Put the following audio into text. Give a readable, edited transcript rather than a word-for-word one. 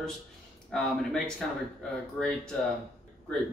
And it makes kind of a great